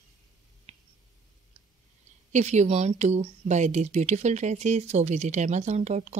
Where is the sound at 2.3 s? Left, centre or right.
Right.